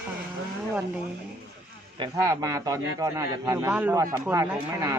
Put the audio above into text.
วันนี้ แต่ถ้ามาตอนนี้ก็น่าจะทันนะ อยู่บ้าน เพราะว่าสัมภาษณ์คงไม่นาน